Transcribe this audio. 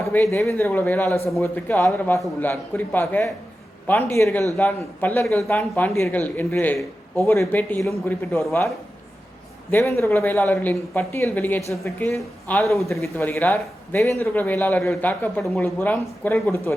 தேவேந்திரகுல வேளாளர் சமூகத்துக்கு ஆதரவாக உள்ளார். குறிப்பாக பாண்டியர்கள் தான், பள்ளர்கள் தான் பாண்டியர்கள் என்று ஒவ்வொரு பேட்டியிலும் குறிப்பிட்டு வருவார். தேவேந்திரகுல வேளாளர்களின் பட்டியல் வெளியேற்றத்துக்கு ஆதரவு தெரிவித்து வருகிறார். தேவேந்திரகுல வேளாளர்கள் தாக்கப்படும் பொழுது புறம் குரல் கொடுத்து